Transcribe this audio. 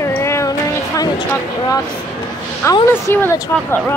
Around, we're gonna find the chocolate rocks. I want to see where the chocolate rocks.